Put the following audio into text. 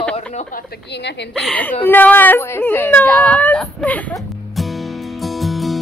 Favor, no, hasta aquí en Argentina. Eso no más, puede ser, no ya basta.